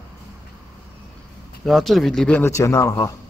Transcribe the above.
然后这里边的简单了哈。